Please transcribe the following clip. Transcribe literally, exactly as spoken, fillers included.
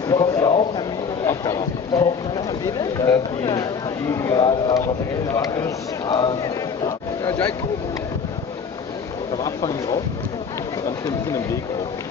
Kommt sie auch? Dass die Gegengerade da noch hellwach ist. Ja, Jack. Aber abfangen drauf, dann steht ein bisschen im Weg auf.